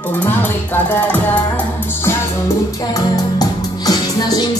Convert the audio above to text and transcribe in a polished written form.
Pomaly padá dážď a zlomí Snažím.